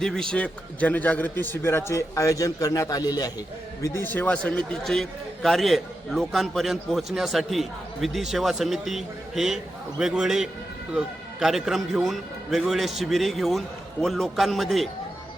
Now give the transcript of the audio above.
विधिविषयक जनजागृती शिबिराचे आयोजन करण्यात आलेले आहे. विधी सेवा समितीचे कार्य लोकांपर्यंत पोहोचण्यासाठी विधी सेवा समिती हे वेगवेगळे कार्यक्रम घेऊन, वेगवेगळे शिबिरे घेऊन व लोकांमध्ये.